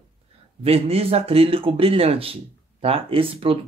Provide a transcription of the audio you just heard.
Verniz acrílico brilhante, tá? Esse produto.